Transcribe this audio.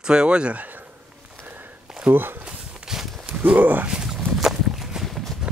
Твое озеро. О. О.